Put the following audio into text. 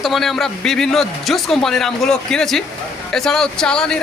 বর্তমানে আমরা বিভিন্ন জুস কোম্পানির আমগুলো কিনেছি, এছাড়াও চালানির।